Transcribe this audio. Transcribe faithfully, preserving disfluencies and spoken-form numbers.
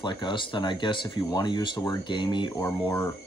Like us, then I guess if you want to use the word gamey or more.